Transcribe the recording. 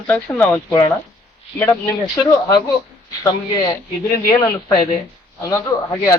ತಕ್ಷಣ ನಾವು ಹಂಚ್ಕೊಳ್ಳೋಣ. ಮೇಡಮ್, ನಿಮ್ಮ ಹೆಸರು ಹಾಗೂ ತಮಗೆ ಇದರಿಂದ ಏನ್ ಅನಿಸ್ತಾ ಇದೆ ಅನ್ನೋದು ಹಾಗೆ.